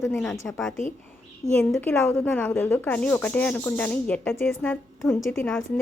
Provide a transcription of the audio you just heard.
నా చపాతీ. ఎందుకు ఇలా అవుతుందో నాకు తెలియదు, కానీ ఒకటే అనుకుంటాను, ఎట్ట చేసినా తుంచి తినాల్సిందే.